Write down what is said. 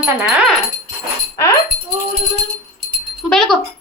ಅಂತನಾ? ಬೆಳಗು.